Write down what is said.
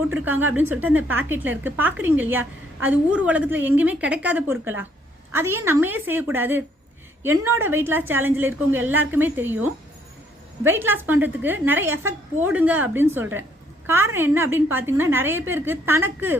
போட்டிருக்காங்க அப்படின்னு சொல்லிட்டு அந்த பாக்கெட்டில் இருக்குது. பார்க்குறீங்க இல்லையா? அது ஊர் உலகத்தில் எங்கேயுமே கிடைக்காத பொருட்களா? அதையே நம்ம ஏன் செய்யக்கூடாது? என்னோட வெயிட் லாஸ் சேலஞ்சில் இருக்கவங்க எல்லாருக்குமே தெரியும், வெயிட் லாஸ் பண்ணுறதுக்கு நிறைய எஃபெக்ட் போடுங்க அப்படின்னு சொல்கிறேன். காரணம் என்ன அப்படின்னு பார்த்தீங்கன்னா, நிறைய பேருக்கு தனக்கு